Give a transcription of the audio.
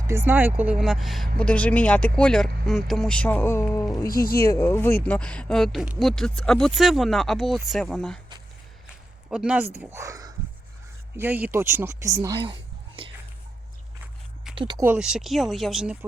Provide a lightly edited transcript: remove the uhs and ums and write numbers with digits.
Впізнаю, коли вона буде вже міняти колір, тому що її видно. От або це вона, або оце вона. Одна з двох. Я її точно впізнаю. Тут колишок є, але я вже не